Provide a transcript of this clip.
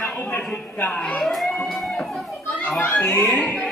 Naog na jud ka. Okay.